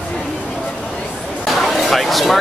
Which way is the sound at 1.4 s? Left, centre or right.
Centre.